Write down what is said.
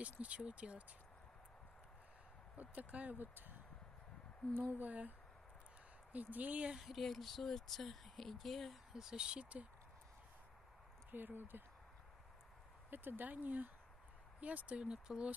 Здесь ничего делать. Вот такая вот новая идея реализуется, идея защиты природы. Это Дания. Я стою на полуострове.